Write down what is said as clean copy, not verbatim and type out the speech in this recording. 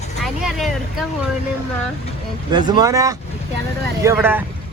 അനി അറിയാം എവിടുക്കാ പോകണ. റസ്മാനെ, എവിടെ?